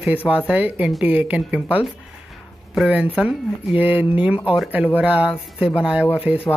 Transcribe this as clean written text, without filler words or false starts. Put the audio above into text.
Face wash है, anti acne pimples prevention. ये नीम और एलोवेरा से बनाया हुआ फेस वॉश।